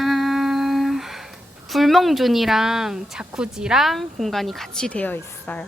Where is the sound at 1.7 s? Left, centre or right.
Centre.